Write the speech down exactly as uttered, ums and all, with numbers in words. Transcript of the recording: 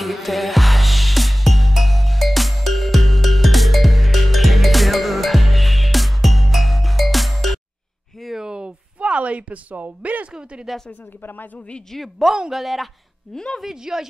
Eu fala aí, pessoal, beleza? Que eu Vitor dessa vez aqui para mais um vídeo. Bom, galera, no vídeo de hoje.